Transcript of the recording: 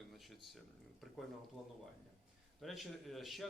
Значить, прикольного планування. До речі, ще